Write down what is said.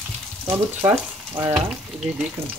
Dans l'autre face, voilà, vous aidez comme ça.